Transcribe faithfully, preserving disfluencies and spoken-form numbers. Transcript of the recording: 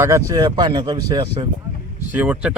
भागाचे पाण्याचा विषय असेल, शेवटच्या.